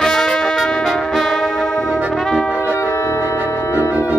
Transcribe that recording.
(no speech)